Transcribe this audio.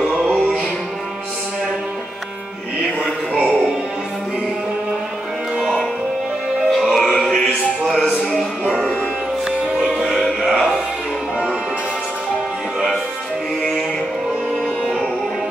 Theologian said he would go with me. Cop uttered his pleasant words, but then afterwards he left me alone.